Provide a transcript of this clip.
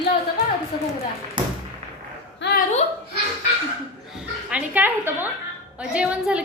होता का आरूचा भोवरा? हा आरू, आणि काय होतं मग जेवण झालं?